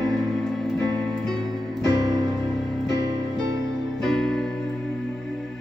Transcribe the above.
(no speech)